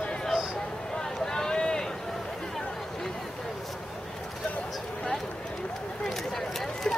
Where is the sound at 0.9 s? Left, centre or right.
Centre.